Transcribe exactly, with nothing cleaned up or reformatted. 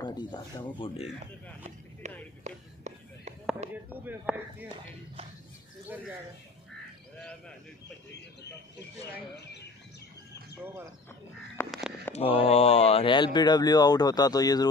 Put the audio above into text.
Ready करता वो good. और L B W out होता तो ये ज़रूर।